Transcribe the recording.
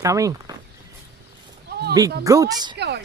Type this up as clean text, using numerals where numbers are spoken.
Coming. Big goats.